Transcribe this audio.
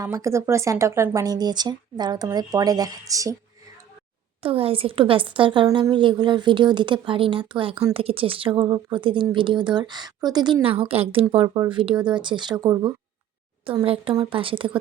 আমাকে তো পুরো সান্টা ক্লজ বানিয়ে দিয়েছে। দাঁড়াও, তোমাদের পরে দেখাচ্ছি। তো গাইস, একটু ব্যস্ততার কারণে আমি রেগুলার ভিডিও দিতে পারি না, তো এখন থেকে চেষ্টা করব প্রতিদিন ভিডিও দেওয়ার। প্রতিদিন না হোক, একদিন পর পর ভিডিও দেওয়ার চেষ্টা করব। তোমরা একটু আমার পাশে থেকো।